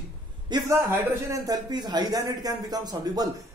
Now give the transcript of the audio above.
If the hydration enthalpy is high, then it can become soluble.